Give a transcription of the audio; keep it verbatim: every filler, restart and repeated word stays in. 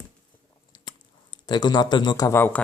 Tego na pewno kawałka.